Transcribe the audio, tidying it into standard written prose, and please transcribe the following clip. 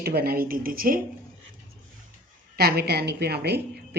બનાવી દીધી છે. ટામેટાની પણ આપણે.